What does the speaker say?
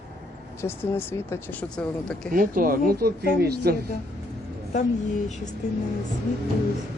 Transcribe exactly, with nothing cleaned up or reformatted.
Частини світа, чи що це воно таке? Ну так, ну то північ. Там є, да. Там є частини світу.